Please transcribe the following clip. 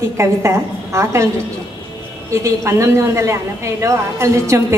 ఈ కవిత ఆకలి నృత్యం. ఇది 1980లో ఆకలి నృత్యం.